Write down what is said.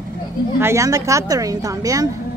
Allá anda Catherine también.